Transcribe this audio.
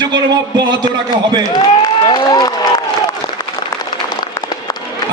কার্যক্রম অব্যাহত রাখা হবে।